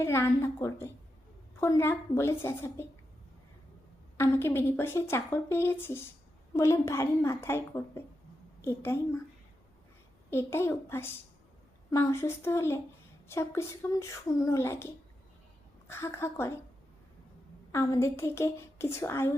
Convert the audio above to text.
রান্না করবে, ফোন রাখ বলে চেঁচাবে। আমাকে বিনা পয়সায় চাকর পেয়ে গেছিস বলে ভারী মাথায় করবে। এটাই মা, এটাই অভ্যাস। মা অসুস্থ হলে সব কিছু কেমন শূন্য লাগে, খা খা করে। আমাদের থেকে কিছু আয়ু।